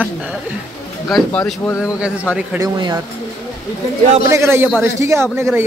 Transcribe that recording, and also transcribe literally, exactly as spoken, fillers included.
Guys बारिश बहुत है, देखो कैसे सारे खड़े हुए हैं यार। ये आपने कराई है बारिश, ठीक है, आपने कराई है।